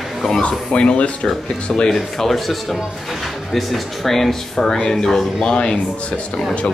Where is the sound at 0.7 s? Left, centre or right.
Left.